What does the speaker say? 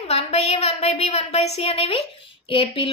1 by a, 1 by b, 1 by c అనేవి ఏపీలో.